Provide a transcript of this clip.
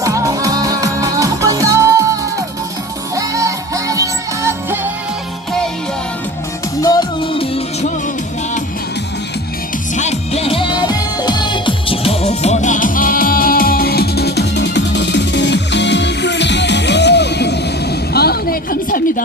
한 번 더. 에헤야 태야 너를 줘라, 삿대를 쳐라. 아, 네, 감사합니다.